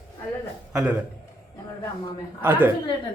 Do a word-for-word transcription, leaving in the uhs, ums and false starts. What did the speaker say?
അല്ലല്ല. അല്ലല്ലേ? ഞങ്ങളുടെ അമ്മാമ്മ. അതെ.